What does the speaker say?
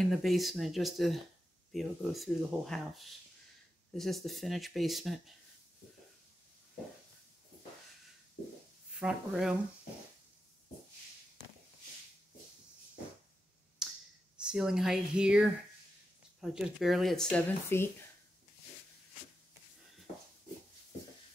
In the basement just to be able to go through the whole house. This is the finished basement. Front room. Ceiling height here, it's probably just barely at 7 feet.